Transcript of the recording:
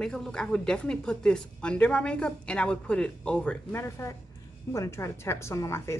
Makeup look, I would definitely put this under my makeup and I would put it over it. Matter of fact, I'm going to try to tap some on my face.